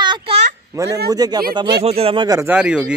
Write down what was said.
मैंने मुझे क्या पता, मैं सोचा था मैं घर जा रही होगी।